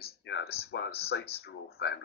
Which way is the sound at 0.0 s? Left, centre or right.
Left.